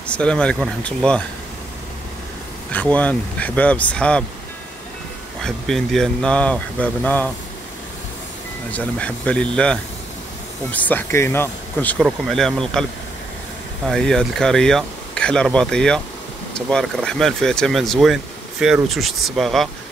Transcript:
السلام عليكم ورحمة الله. اخوان، الحباب، الصحاب، محبين ديالنا وحبابنا، نجعل المحبة لله وبصح كاينه، كنشكركم عليها من القلب. ها هي هاد الكاريه كحلة رباطيه، تبارك الرحمن، فيها ثمن زوين، فيها retouche الصباغه.